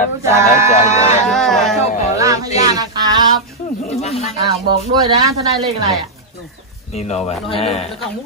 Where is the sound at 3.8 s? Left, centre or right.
Centre.